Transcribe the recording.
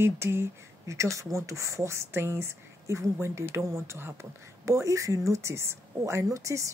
Needy, you just want to force things even when they don't want to happen. But if you notice, oh, I notice.